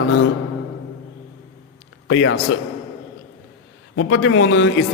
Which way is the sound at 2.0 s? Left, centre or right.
Left.